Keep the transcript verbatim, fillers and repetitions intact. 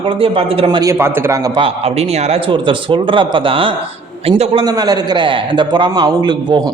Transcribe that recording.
குழந்தைய பார்த்துக்கிற மாதிரியே பார்த்துக்கிறாங்கப்பா அப்படின்னு யாராச்சும் ஒருத்தர் சொல்கிறப்ப தான் இந்த குழந்தை மேலே இருக்கிற அந்த பொறாமை அவங்களுக்கு போகும்.